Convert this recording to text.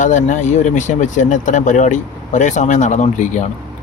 തന്നെ ഈ ഒരു മെഷീൻ വെച്ച് തന്നെ ഇത്രയും പരിപാടി ഒരേ സമയം നടന്നുകൊണ്ടിരിക്കുകയാണ്.